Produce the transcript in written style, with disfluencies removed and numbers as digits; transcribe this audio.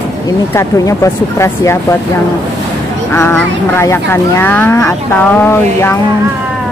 Ini kadonya buat surprise ya, buat yang merayakannya atau yang.